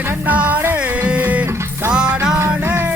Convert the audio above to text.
நன்னானே தானானே.